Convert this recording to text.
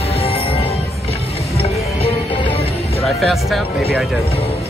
Did I fast tap? Maybe I did.